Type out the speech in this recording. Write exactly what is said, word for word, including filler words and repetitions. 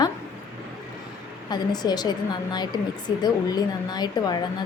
അതിനുശേഷം ഇത് നന്നായിട്ട് മിക്സ് ചെയ്ത് ഉള്ളി നന്നായിട്ട് വഴന്ന.